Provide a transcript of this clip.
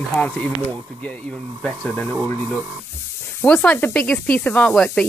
Enhance it even more to get it even better than it already looks. What's like the biggest piece of artwork that